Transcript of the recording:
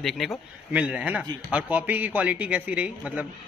देखने को मिल रहे हैं ना। और कॉपी की क्वालिटी कैसी रही, मतलब?